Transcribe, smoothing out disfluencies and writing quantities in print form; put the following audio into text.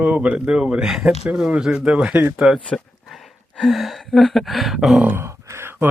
Добре, добре. Друже, давай вітатися. О.